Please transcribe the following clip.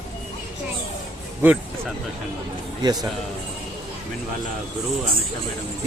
Good. సంతోషంగా ఉంది. Yes, sir. I mean, వాళ్ళ గురువు అనుష మేడం.